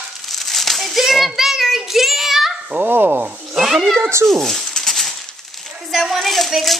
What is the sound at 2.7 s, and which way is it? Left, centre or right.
Speech, right.